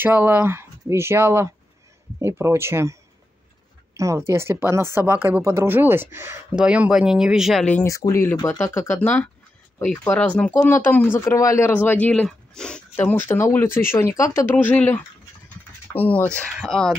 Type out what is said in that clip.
Визжала, визжала и прочее. Вот, если бы она с собакой бы подружилась, вдвоем бы они не визжали и не скулили бы. А так как одна, их по разным комнатам закрывали, разводили, потому что на улице еще они как-то дружили. Вот. А